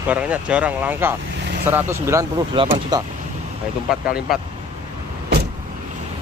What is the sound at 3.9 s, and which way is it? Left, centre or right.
Speech, centre.